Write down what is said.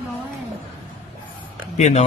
变的。